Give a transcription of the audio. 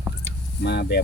มาแบบ